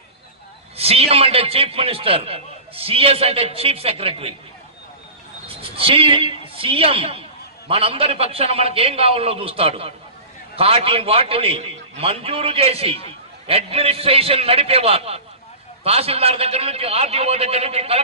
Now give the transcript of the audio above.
CM అంటే chief minister, CS అంటే chief secretary. CM మనందరి పక్షాన మనకేం కావాలో చూస్తాడు. వాటిని మంజూరు చేసి అడ్మినిస్ట్రేషన్ నడిపేవారు. తహసీల్దార్ దగ్గర నుంచి, ఆర్డీఓ దగ్గర నుంచి,